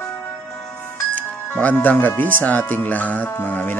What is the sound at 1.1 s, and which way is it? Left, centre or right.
Speech, left.